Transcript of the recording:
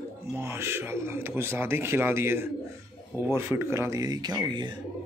माशाल्लाह, तो कुछ ज़्यादा ही खिला दिया है, ओवर फिट करा दिया। ये क्या हुई है?